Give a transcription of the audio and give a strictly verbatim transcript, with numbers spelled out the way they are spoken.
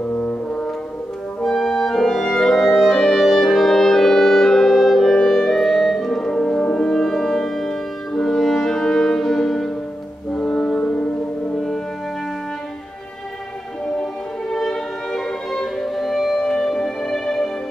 (no speech)